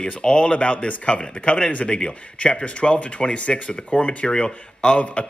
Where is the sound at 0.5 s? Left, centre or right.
Left.